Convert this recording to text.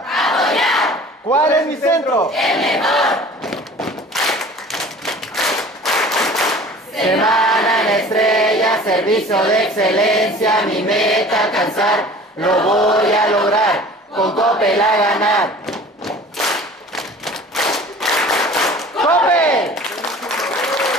¡Apoyar! ¿Cuál es mi centro? ¡El mejor! Semana en Estrella, servicio de excelencia, mi meta alcanzar, lo voy a lograr, con Coppel a ganar. ¡Coppel!